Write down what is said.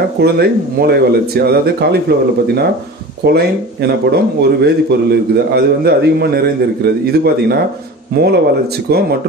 குழந்தை மூளை வளர்ச்சி, அதாவது காலிஃப்ளவரில் பார்த்தீங்கன்னா கொலைன் எனப்படும் ஒரு வேதிப்பொருள் இருக்குது. அது வந்து அதிகமாக நிறைந்திருக்கிறது. இது பார்த்தீங்கன்னா மூளை வளர்ச்சிக்கும் மற்றும்